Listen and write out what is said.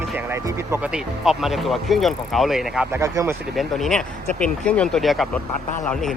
มีเสียงอะไรที่ผิดปกติออกมาจากตัวเครื่องยนต์ของเขาเลยนะครับแล้วก็เครื่อง Mercedes-Benz ตัวนี้เนี่ยจะเป็นเครื่องยนต์ตัวเดียวกับรถบัสบ้านเรานั่นเอง